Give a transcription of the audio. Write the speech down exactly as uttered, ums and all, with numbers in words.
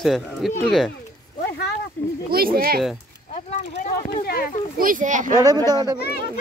একটু কে কইছে। কইছে। এটা।